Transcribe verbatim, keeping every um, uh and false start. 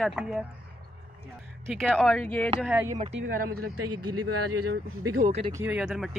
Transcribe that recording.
आती है, ठीक है। और ये जो है ये मट्टी वगैरह मुझे लगता है ये गीली वगैरह जो जो भिगो के रखी हुई है उधर मट्टी।